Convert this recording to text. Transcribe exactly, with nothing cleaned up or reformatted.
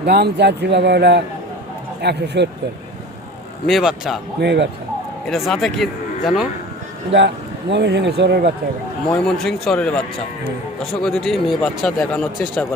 দাম চাচ্ছি বাবা ওটা একশো সত্তর। মেয়ে বাচ্চা? মেয়ে বাচ্চা। এটা যাতে কি জানো? এটা ময়মনসিংহের চরের বাচ্চা এটা। ময়মনসিংহ চরের বাচ্চা। দর্শক, ওই দুটি মেয়ে বাচ্চা দেখানোর চেষ্টা।